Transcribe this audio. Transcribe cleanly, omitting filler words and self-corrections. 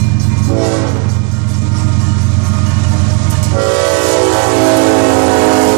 (no speech)